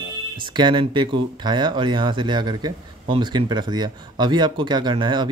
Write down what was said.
Scan and पे को उठाया और यहाँ से ले आकर के होम स्क्रीन पर रख दिया। अभी आपको क्या करना है, अभी।